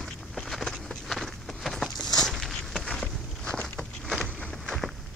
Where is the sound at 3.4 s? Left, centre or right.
Centre.